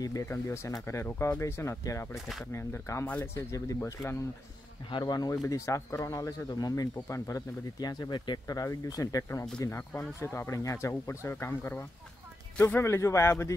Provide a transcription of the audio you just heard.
2-3 દિવસ એના ઘરે રોકાવા ગઈ છે ને અત્યારે આપણે ખેતરની અંદર કામ હાલે છે, જે બધી બસલાનું હારવાનું હોય બધી સાફ કરવાનું હાલે છે. તો મમ્મી ને પપ્પા ને ભરતને બધી ત્યાં છે ભાઈ. ટ્રેક્ટર આવી ગયું છે ને ટ્રેક્ટરમાં બધી નાખવાનું છે, તો આપણે ત્યાં જવું પડશે કામ કરવા. તો ફેમિલી જો ભાઈ આ બધી.